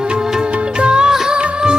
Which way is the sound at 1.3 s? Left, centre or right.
Right.